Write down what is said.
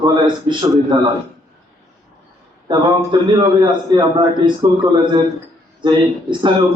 College, বিশ্ববিদ্যালয়। এবং তেমনিভাবে আজকে আমরা একটা স্কুল কলেজের যে স্থানীয়।